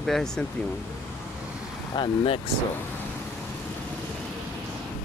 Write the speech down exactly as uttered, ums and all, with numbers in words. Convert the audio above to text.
B R cento e um. Anexo.